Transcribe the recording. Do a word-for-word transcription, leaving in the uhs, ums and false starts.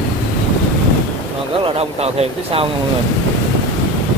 Còn rất là đông tàu thuyền phía sau nha mọi người.